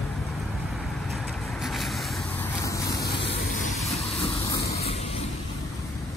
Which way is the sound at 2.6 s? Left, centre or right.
Centre.